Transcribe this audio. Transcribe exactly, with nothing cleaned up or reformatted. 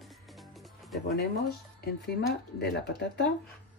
Le ponemos encima de la patata.